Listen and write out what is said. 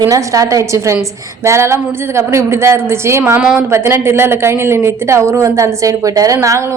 Start ஆயிடுச்சு friends. வேலையெல்லாம் முடிஞ்சதுக்கப்புறம் இப்படி தான் இருந்துச்சு. மாமா வந்து பார்த்தீங்கன்னா டில்லரில் கழனியில் நிறுத்திட்டு அவரும் வந்து அந்த சைடு போயிட்டாரு. நாங்களும்.